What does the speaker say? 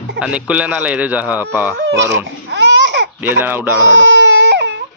આ નિકુલે ના લઈ રહ્યો જા પાવા વરુણ, બે જણા ઉડાડો હેડો.